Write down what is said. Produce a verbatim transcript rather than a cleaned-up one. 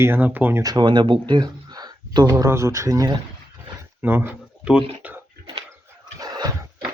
Я напомню, чи вони були того разу чи ні. Ну, тут.